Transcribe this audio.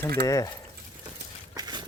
텐데.